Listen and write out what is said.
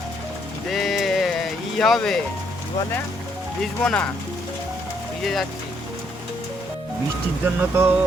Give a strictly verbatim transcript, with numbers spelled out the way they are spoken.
যে ই হবে, কি বলে, ভিজবো না, ভিজে যাচ্ছি। বৃষ্টির জন্য তো।